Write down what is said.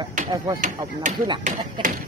Air Force of Natuna.